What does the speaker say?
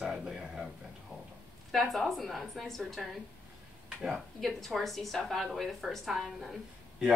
Sadly, I have been to Halden. That's awesome, though. It's nice to return. Yeah. You get the touristy stuff out of the way the first time, and then... Yeah.